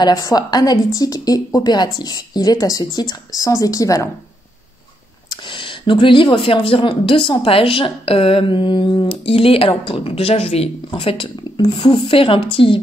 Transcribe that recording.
À la fois analytique et opératif. Il est à ce titre sans équivalent. Donc le livre fait environ 200 pages. Il est, alors déjà je vais en fait vous faire un petit